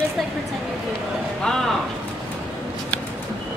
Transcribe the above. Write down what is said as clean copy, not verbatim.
Just like pretend you're doing it.